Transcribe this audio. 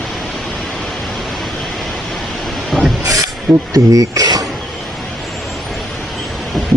Putik.